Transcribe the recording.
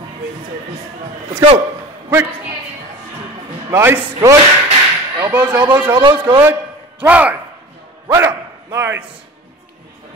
Let's go. Quick. Nice. Good. Elbows, elbows, elbows. Good. Drive. Right up. Nice.